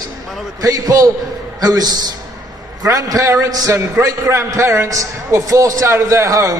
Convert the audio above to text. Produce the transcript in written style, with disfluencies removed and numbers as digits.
People whose grandparents and great-grandparents were forced out of their homes.